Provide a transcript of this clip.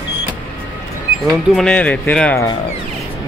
ৰুমটো মানে লেতেৰা।